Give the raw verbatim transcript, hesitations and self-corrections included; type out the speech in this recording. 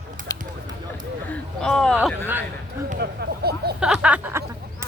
โอ้